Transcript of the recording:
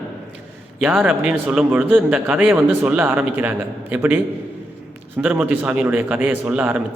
யார் அப்படின்னு சொல்லும் பொழுது இந்த கதையை வந்து சொல்ல ஆரம்பிக்கிறாங்க. எப்படி சுந்தரமூர்த்தி சுவாமியினுடைய கதையை சொல்ல.